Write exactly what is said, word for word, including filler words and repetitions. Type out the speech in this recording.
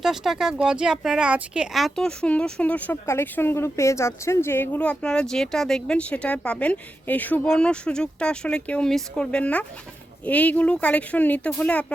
পঞ্চাশ টাকা গজে আপনারা আজকে এত সুন্দর সুন্দর সব কালেকশনগুলো পেয়ে যাচ্ছেন যে এগুলো আপনারা যেটা দেখবেন সেটাই পাবেন। এই সুবর্ণ সুযোগটা আসলে কেউ মিস করবেন না। এইগুলো কালেকশন নিতে হলে আপনার।